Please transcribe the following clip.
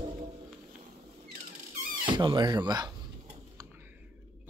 上面是什么呀？